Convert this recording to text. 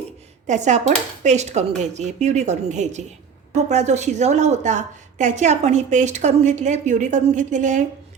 त्याचा आपण पेस्ट करून घ्यायची आहे, प्युरी करून घ्यायची. भोपळा जो शिजवला होता त्याची आपण ही पेस्ट करून घेतली आहे, प्युरी करून घेतलेली आहे.